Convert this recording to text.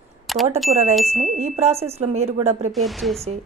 తోటకూర రైస్ని ఈ ప్రాసెస్లో మీరు కూడా ప్రిపేర్ చేసి.